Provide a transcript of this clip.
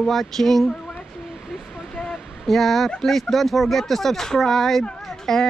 Watching. For watching. Please forget. Yeah, please don't forget to subscribe.